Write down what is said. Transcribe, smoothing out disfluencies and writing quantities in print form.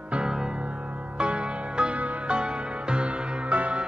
(no speech)